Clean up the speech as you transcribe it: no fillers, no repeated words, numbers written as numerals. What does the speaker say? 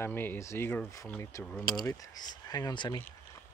Sammy is eager for me to remove it. Hang on, Sammy.